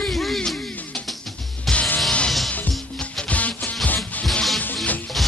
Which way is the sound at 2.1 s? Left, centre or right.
Centre.